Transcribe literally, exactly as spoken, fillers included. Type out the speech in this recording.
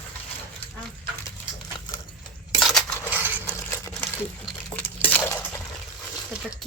เอา แต่ตะ